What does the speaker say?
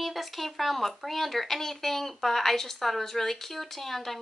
This came from, what brand or anything, but I just thought it was really cute and I'm